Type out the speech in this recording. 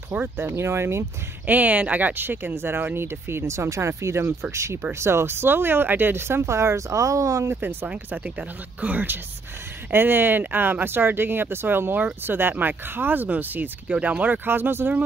Support them, you know what I mean? And I got chickens that I need to feed, and so I'm trying to feed them for cheaper. So slowly I did sunflowers all along the fence line because I think that'll look gorgeous. And then I started digging up the soil more so that my cosmos seeds could go down. What are cosmos? They're the